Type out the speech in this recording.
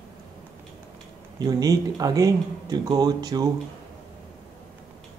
You need again to go to